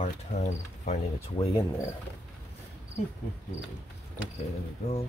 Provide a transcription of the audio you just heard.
Hard time finding its way in there. Okay, there we go.